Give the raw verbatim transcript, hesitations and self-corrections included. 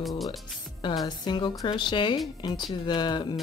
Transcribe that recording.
A single crochet into the